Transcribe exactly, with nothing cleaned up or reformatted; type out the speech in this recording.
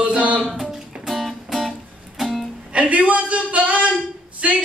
On. And if you want some fun, sing.